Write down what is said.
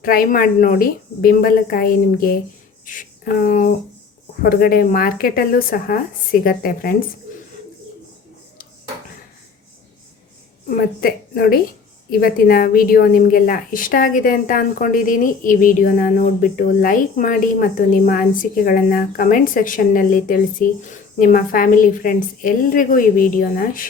Try ಮಾಡಿ ನೋಡಿ. ಬಿಂಬಲಕಾಯಿ ನಿಮಗೆ ಹೊರಗಡೆ ಮಾರ್ಕೆಟಲ್ಲೂ ಸಹ ಸಿಗತ್ತೆ ಫ್ರೆಂಡ್ಸ್. ಮತ್ತು ನೋಡಿ, ಇವತ್ತಿನ ವಿಡಿಯೋ ನಿಮಗೆಲ್ಲ ಇಷ್ಟ ಆಗಿದೆ ಅಂತ ಅಂದ್ಕೊಂಡಿದ್ದೀನಿ. ಈ ವಿಡಿಯೋನ ನೋಡಿಬಿಟ್ಟು ಲೈಕ್ ಮಾಡಿ ಮತ್ತು ನಿಮ್ಮ ಅನಿಸಿಕೆಗಳನ್ನು ಕಮೆಂಟ್ ಸೆಕ್ಷನ್ನಲ್ಲಿ ತಿಳಿಸಿ. ನಿಮ್ಮ ಫ್ಯಾಮಿಲಿ, ಫ್ರೆಂಡ್ಸ್ ಎಲ್ರಿಗೂ ಈ ವಿಡಿಯೋನ.